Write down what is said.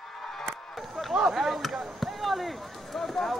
Now we got. Hey, Ollie! Go, go.